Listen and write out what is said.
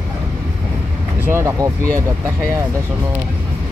Di sana ada kopi, ada teh ya, ada sono.